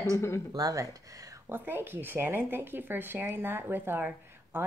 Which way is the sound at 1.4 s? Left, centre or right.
Right.